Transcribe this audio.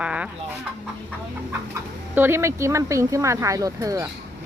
ตัวที่เมื่อกี้มันปีนขึ้นมาท้ายรถเธออะ